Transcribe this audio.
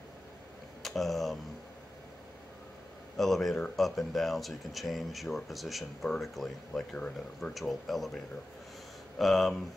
Elevator up and down, so you can change your position vertically like you're in a virtual elevator.